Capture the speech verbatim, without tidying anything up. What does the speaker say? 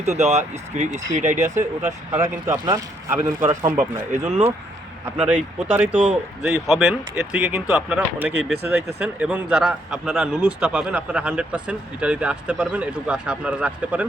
দেওয়া spirit ID আছে, ওটা ছাড়া কিন্তু আপনার আবেদন করা সম্ভব নয়। এজন্য আপনারা এই প্রতারিত যেই হবেন এর থেকে কিন্তু আপনারা অনেকেই বেঁচে যাইতেছেন এবং যারা আপনারা নুলুস্তা পাবেন আপনারা হান্ড্রেড পার্সেন্ট ইটালিতে আসতে পারবেন, এটুকু আশা আপনারা রাখতে পারেন।